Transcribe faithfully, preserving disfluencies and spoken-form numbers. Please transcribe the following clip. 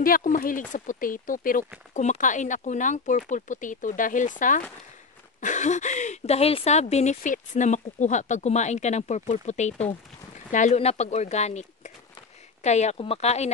Hindi ako mahilig sa potato, pero kumakain ako ng purple potato dahil sa dahil sa benefits na makukuha pag kumain ka ng purple potato, lalo na pag organic. Kaya kumakain.